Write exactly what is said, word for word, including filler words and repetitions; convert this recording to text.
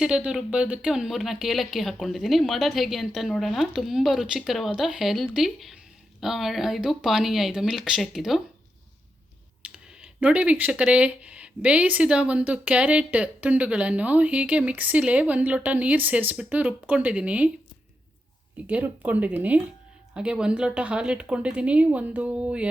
ಇರೋದು ರುಬ್ಬೋದಕ್ಕೆ ಒಂದು ಮೂರ್ನಾಲ್ಕು ಏಲಕ್ಕಿ ಹಾಕ್ಕೊಂಡಿದ್ದೀನಿ. ಮಾಡೋದು ಹೇಗೆ ಅಂತ ನೋಡೋಣ. ತುಂಬ ರುಚಿಕರವಾದ ಹೆಲ್ದಿ ಇದು ಪಾನೀಯ, ಇದು ಮಿಲ್ಕ್ ಶೇಕ್ ಇದು. ನೋಡಿ ವೀಕ್ಷಕರೇ, ಬೇಯಿಸಿದ ಒಂದು ಕ್ಯಾರೆಟ್ ತುಂಡುಗಳನ್ನು ಹೀಗೆ ಮಿಕ್ಸಿಲೇ ಒಂದು ಲೋಟ ನೀರು ಸೇರಿಸ್ಬಿಟ್ಟು ರುಬ್ಕೊಂಡಿದ್ದೀನಿ. ಹೀಗೆ ರುಬ್ಕೊಂಡಿದ್ದೀನಿ. ಹಾಗೆ ಒಂದು ಲೋಟ ಹಾಲು ಇಟ್ಕೊಂಡಿದ್ದೀನಿ, ಒಂದು.